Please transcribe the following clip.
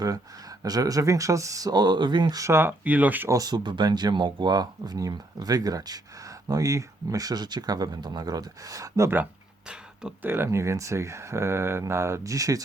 Że większa ilość osób będzie mogła w nim wygrać. No i myślę, że ciekawe będą nagrody. Dobra, to tyle mniej więcej na dzisiaj.